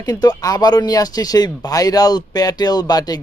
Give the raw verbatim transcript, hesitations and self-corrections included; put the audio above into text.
কিন্তু আবারও নিয়ে আসছি সেই ভাইরাল প্যাটেল বাটিক।